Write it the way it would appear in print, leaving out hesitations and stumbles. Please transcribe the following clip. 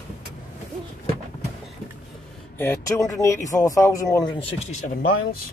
Yeah, 284,167 miles.